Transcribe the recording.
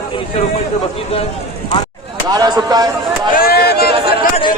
300 रुपयाचं बक्षीस आहे. गाड्या सुटताय.